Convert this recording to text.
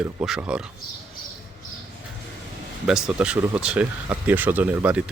উপশহর। ব্যস্ততা শুরু হচ্ছে আত্মীয় স্বজনের বাড়িতে।